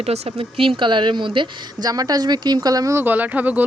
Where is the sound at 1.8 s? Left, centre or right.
Right.